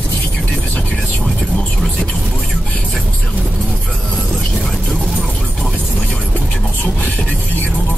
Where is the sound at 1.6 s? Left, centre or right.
Centre.